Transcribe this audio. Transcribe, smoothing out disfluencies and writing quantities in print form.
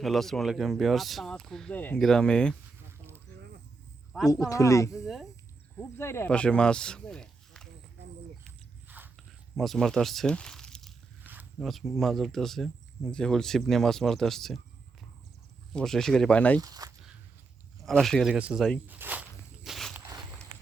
Hello, আসসালামু আলাইকুম viewers. গ্রামে উথুলি পাশে মাছ মাছ মারতে আসছে, মাছ মাছ ধরতে আসছে, যে হুল ছিপ নিয়ে মাছ মারতে আসছে। অবশ্যই শিকারি পায় নাই, আর শিকারির কাছে যাই।